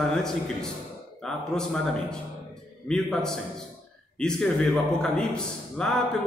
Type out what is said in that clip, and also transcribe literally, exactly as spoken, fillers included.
antes de Cristo, tá? Aproximadamente mil e quatrocentos. E escreveram o Apocalipse lá pelo